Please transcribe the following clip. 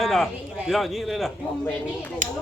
Lah. Ya, ni lah.